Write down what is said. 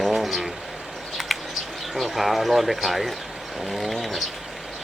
ก็พาเอาร่อนไปขาย อ๋อ